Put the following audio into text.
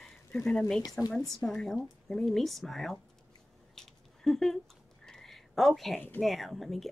They're going to make someone smile. They made me smile. Okay, now let me get